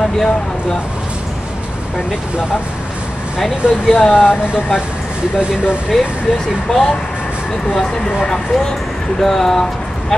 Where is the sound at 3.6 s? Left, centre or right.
Right.